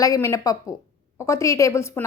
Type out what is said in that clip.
అలాగే మినపప్పు ఒక 3 టేబుల్ స్పూన్.